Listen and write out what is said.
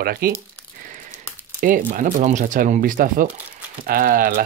Por aquí. Y bueno, pues vamos a echar un vistazo a la